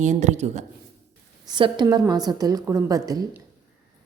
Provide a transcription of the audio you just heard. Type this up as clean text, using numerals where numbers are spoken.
നിയന്ത്രിക്കുക. സെപ്റ്റംബർ മാസത്തിൽ കുടുംബത്തിൽ.